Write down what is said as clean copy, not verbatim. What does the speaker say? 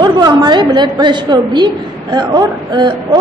और वो हमारे ब्लड प्रेशर को भी और।